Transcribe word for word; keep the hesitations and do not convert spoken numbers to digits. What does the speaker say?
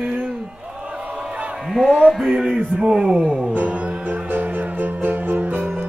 Mobilizmus!